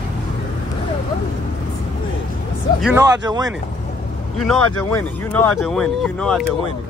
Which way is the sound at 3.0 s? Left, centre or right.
Centre.